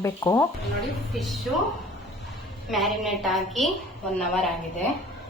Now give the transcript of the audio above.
ಬೇಕು. ನೋಡಿ, fish marinate ಆಗಿ 1 ಅವರ್ ಆಗಿದೆ.